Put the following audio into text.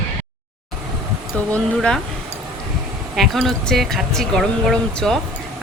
তো বন্ধুরা, এখন হচ্ছে খাচ্ছি গরম গরম চপ।